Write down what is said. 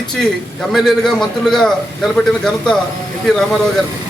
ఇచ్చి ఎమ్మెల్యేలుగా మంత్రులుగా నిలబెట్టిన ఘనత ఎన్టీ రామారావు గారిది.